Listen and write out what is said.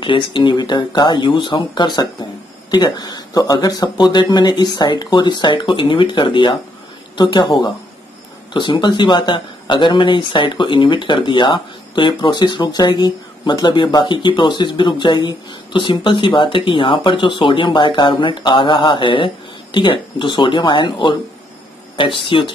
Inhibitor का use हम कर सकते हैं। ठीक है, तो अगर सपोज that मैंने इस साइट को और इस साइट को इनहिबिट कर दिया तो क्या होगा? तो सिंपल सी बात है, अगर मैंने इस साइट को इनहिबिट कर दिया तो ये प्रोसेस रुक जाएगी, मतलब ये बाकी की प्रोसेस भी रुक जाएगी। तो सिंपल सी बात है कि यहाँ पर जो सोडियम बाइकार्बोनेट आ रहा है, ठीक है, जो सोडियम आयन और HCO3।